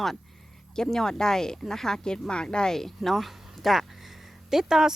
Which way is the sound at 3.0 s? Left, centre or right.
Centre.